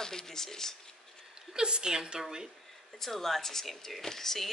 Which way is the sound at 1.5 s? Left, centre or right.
Right.